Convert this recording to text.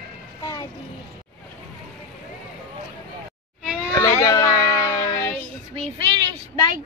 Daddy. Hello, guys! We finished bike.